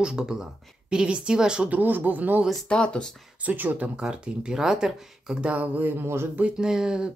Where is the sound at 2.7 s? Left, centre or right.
Centre.